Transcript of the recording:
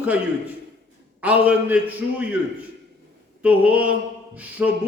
Слухають, але не чують того, що